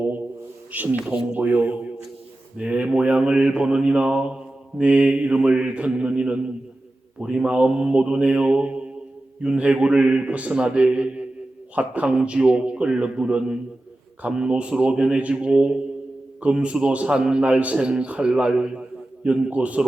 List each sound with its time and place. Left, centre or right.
0.7 s a man's voice: right